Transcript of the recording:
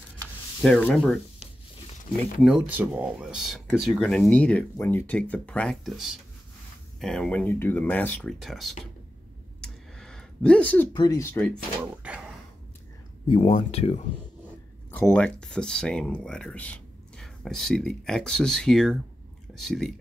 Okay, remember, make notes of all this because you're going to need it when you take the practice and when you do the mastery test. This is pretty straightforward. We want to collect the same letters. I see the X's here. I see the